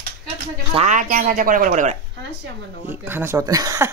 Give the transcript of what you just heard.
さあちゃん、さあちゃん、これこれこれこれ。話はまだ終わってない。話終わってない。